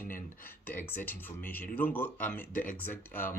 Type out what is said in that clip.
And the exact information. You don't go, I mean, the exact